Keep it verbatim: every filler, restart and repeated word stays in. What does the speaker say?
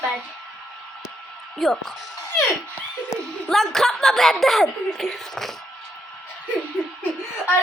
Bence. Yok. Lan kapma benden.